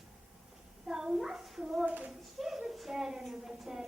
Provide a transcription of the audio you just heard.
Та у нас клопіт, ще й вечеря не вечеря.